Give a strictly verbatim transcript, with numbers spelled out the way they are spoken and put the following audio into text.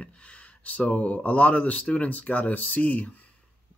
So a lot of the students got to see.